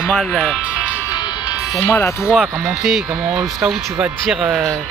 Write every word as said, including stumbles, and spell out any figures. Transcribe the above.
Mal, ton mal à toi, comment t'es, comment, jusqu'à où tu vas te dire. Euh,